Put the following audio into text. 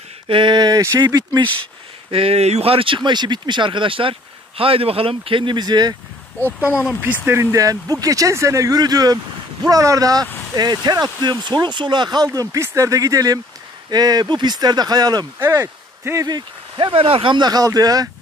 Şey bitmiş. Yukarı çıkma işi bitmiş arkadaşlar. Haydi bakalım kendimizi Otlamanın pistlerinden, bu geçen sene yürüdüğüm, buralarda ter attığım, soluk soluğa kaldığım pistlerde gidelim. Bu pistlerde kayalım. Evet, Tevfik hemen arkamda kaldı.